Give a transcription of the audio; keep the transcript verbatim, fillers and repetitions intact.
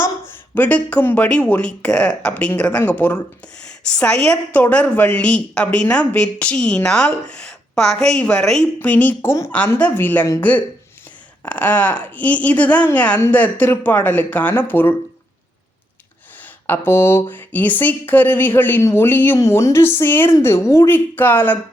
விடுக்கும்படி ஒலிக்க அப்படிங்கிறது அங்கே பொருள். சயத்தொடர் வள்ளி அப்படின்னா வெற்றியினால் பகைவரை பிணிக்கும் அந்த விலங்கு. இதுதாங்க அந்த திருப்பாடலுக்கான பொருள். அப்போது இசைக்கருவிகளின் ஒலியும் ஒன்று சேர்ந்து ஊழிக்கால.